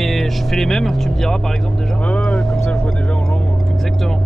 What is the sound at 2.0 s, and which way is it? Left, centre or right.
Vehicle, left.